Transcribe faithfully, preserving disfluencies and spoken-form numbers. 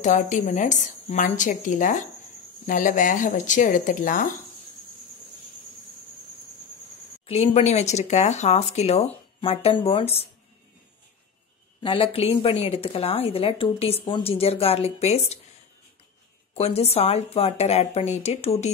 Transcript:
Thirty minutes மண் சட்டியில் நல்லா வேக வச்சு எடுத்துடலாம். க்ளீன் பண்ணி வச்சுருக்க half kilo mutton bones நல்லா க்ளீன் பண்ணி எடுத்துக்கலாம். இதில் two teaspoon ginger garlic paste, கொஞ்சம் salt water add பண்ணிவிட்டு டூ டீ.